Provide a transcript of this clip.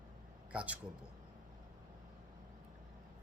কাজ করব।